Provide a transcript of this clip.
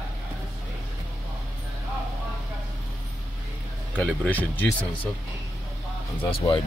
Calibration G sensor, and that's why.